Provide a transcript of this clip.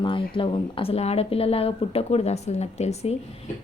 ఇట్లా అసలు ఆడపిల్లలాగా పుట్టకూడదు అసలు నాకు తెలిసి.